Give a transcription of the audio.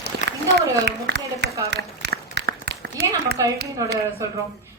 இந்த ஒரு முன்னெடுப்புக்காக ஏன் நம்ம கல்வியினோட சொல்றோம்?